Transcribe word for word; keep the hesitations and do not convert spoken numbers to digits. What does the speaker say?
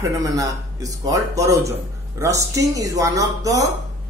Phenomena is called corrosion. Rusting is one of the